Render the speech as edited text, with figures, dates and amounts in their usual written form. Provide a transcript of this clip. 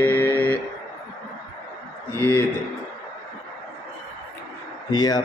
ये देख, ये।